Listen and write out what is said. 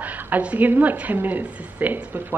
I just give them like 10 minutes to sit before